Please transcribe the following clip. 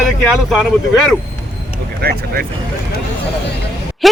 రాజకీయాలు, సానుభూతి వేరు.